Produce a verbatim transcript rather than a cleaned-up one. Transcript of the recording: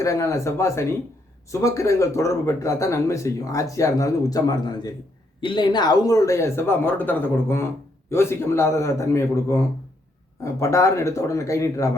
கிரகங்களான செவ்வாய் சனி சுபக்கிரகங்கள் தொடர்பு பெற்றால் தான் நன்மை செய்யும். ஆட்சியாக இருந்தாலும் உச்சமாக இருந்தாலும் சரி. இல்லைன்னா அவங்களுடைய செவ்வாய் முரட்டுத்தனத்தை கொடுக்கும், யோசிக்க முடியாத தன்மையை கொடுக்கும். படார்னு எடுத்த உடனே கை நீட்டுறா.